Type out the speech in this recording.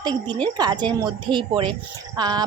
দিনের কাজের মধ্যেই পড়ে।